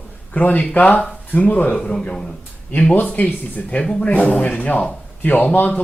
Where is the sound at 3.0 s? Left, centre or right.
Left.